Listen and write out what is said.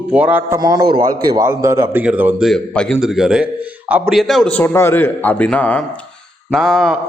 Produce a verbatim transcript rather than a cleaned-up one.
போராட்டமான ஒரு வாழ்க்கை வாழ்ந்தார் அப்படிங்கிறத வந்து பகிர்ந்திருக்காரு. அப்படி என்ன அவர் சொன்னார் அப்படின்னா, நான்.